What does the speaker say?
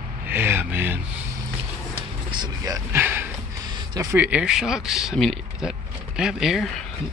Yeah, man. So we got, is that for your air shocks? I mean, is that, do I have air?